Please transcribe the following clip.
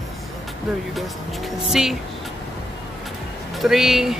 There you guys can see. 3.